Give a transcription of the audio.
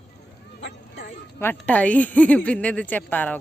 വട്ടായി. പിന്നെ ഇത് ചെപ്പാറ.